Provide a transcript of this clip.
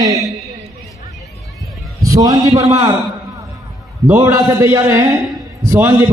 सोहन जी परमार दोवड़ा से तैयार हैं। सोहन जी।